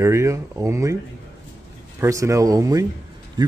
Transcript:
Area only, personnel only. You